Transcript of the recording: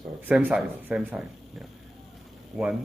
Same size, same size. Yeah. One.